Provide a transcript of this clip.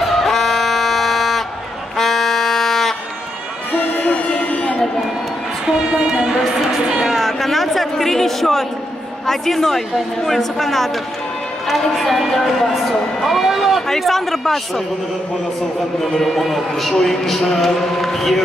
Goal for Team Canada, scored by number 16. Да, канадцы открыли счет 1-0 в пользу канадцев. Александр Басов. Александр Басов. Шайбаны қақпаға салған нөмірі 16 ойыншы.